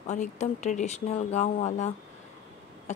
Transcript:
और एकदम ट्रेडिशनल गांव वाला।